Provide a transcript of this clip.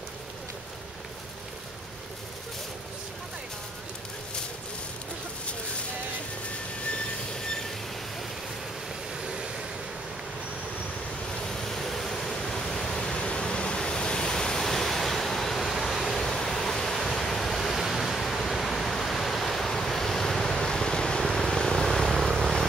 심하다, 이가.